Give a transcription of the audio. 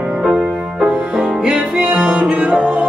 If you knew.